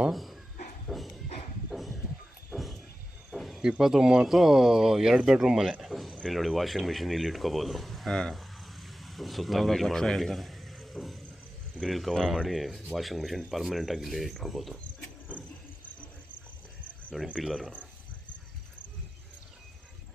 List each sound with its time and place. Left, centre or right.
0.1 s speech: centre
0.8 s a sound: centre
3.8 s speech: centre
15.3 s vehicle: left
17.4 s speech: centre